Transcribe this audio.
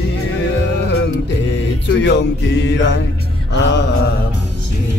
提出勇气来啊！